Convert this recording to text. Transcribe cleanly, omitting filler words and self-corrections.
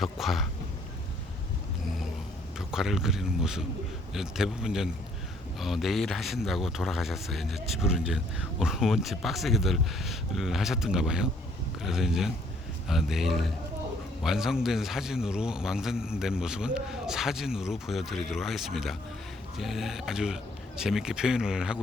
벽화를 그리는 모습. 대부분 이제 내일 하신다고 돌아가셨어요. 이제 집으로 이제 오늘 원체 빡세게들 하셨던가 봐요. 그래서 이제 내일 완성된 모습은 사진으로 보여드리도록 하겠습니다. 이제 아주 재밌게 표현을 하고.